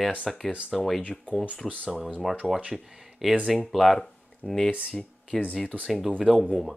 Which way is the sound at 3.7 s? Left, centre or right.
Centre.